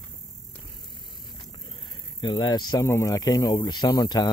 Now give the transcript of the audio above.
You know, last summer when I came over the summertime,